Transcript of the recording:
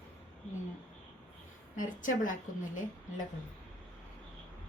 ഇങ്ങനെ നരച്ച ബ്ലാക്ക് ഒന്നുമില്ലേ, നല്ല കളർ.